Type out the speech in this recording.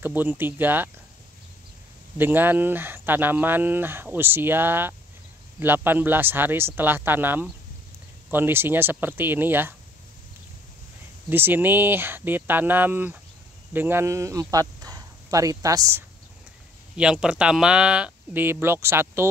Kebun 3 dengan tanaman usia 18 hari setelah tanam. Kondisinya seperti ini ya. Di sini ditanam dengan 4 varietas. Yang pertama di blok 1.